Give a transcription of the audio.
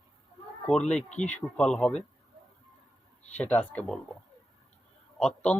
করলে কি সুফল হবে সেটা আজকে বলবো। অত্যন্ত।